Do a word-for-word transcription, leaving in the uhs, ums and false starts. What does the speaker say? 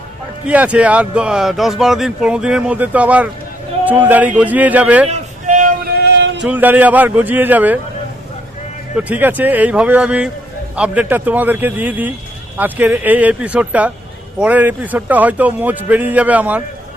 কি আছে আর দ- দশ বারো দিন পনেরো দিনের মধ্যে তো আবার চুল দাড়ি গজিয়ে যাবে, চুল দাড়ি আবার গজিয়ে যাবে। তো ঠিক আছে, এইভাবে আমি আপডেটটা তোমাদেরকে দিয়ে দিই আজকের এই এপিসোডটা। পরের এপিসোডটা হয়তো মোচ বেরিয়ে যাবে আমার।